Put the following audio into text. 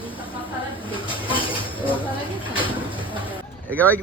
Egabaga.